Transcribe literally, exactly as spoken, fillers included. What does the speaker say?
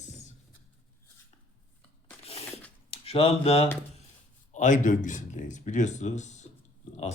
Şu anda ay döngüsündeyiz biliyorsunuz.